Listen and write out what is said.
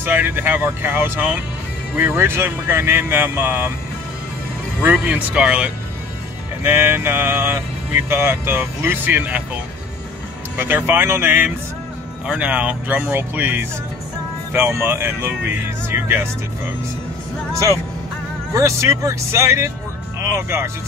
Excited to have our cows home. We originally were going to name them Ruby and Scarlet, and then we thought of Lucy and Ethel. But their final names are now, drumroll please, Thelma and Louise. You guessed it, folks. So we're super excited. Oh gosh, it's